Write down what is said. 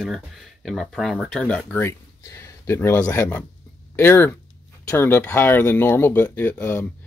In my primer turned out great. Didn't realize I had my air turned up higher than normal, but it